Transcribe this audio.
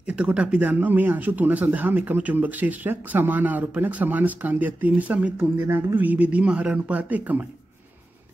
එතකොට අපි දන්නවා මේ අංශු තුන සඳහාම එකම චුම්බක ක්ෂේත්‍රයක්, සමාන ආරෝපණයක්, සමාන ස්කන්ධයක් තියෙන නිසා මේ තුන් දෙනාගේම V බෙදීම R අනුපාතය එකමයි.